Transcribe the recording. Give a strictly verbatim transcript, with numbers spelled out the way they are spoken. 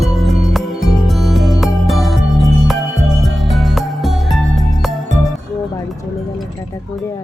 ও বাড়ি চলে গেল টাটা করে।